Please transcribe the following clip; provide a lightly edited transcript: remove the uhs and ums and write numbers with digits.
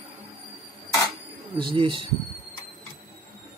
Здесь.